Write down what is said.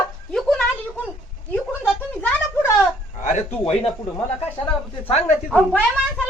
इकून आली, इकून इकडून जा, तुम्ही जा ना पुढं. अरे तू वही ना पुढं, मला कशाला ते सांग ना तिथून. अहो, बाया माणसाला.